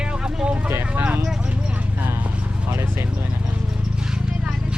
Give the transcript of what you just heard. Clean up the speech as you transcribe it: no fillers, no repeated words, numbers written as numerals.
แจกทั้ง ขอลายเซ็นด้วยนะครับ